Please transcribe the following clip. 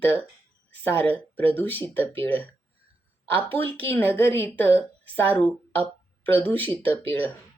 सार प्रदूषित पिळ. आपुलकी नगरीत सारू प्रदूषित पिळ.